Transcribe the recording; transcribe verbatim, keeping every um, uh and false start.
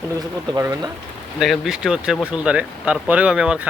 কোনো কিছু করতে পারবেন না। দেখেন বৃষ্টি হচ্ছে মুষলধারে, তারপরেও আমি আমার।